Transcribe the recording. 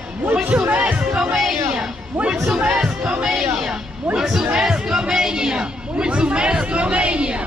Mulțumesc, România! Mulțumesc, România! Mulțumesc, România! Mulțumesc, România!